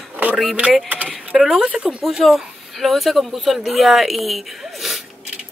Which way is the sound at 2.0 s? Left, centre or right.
Centre.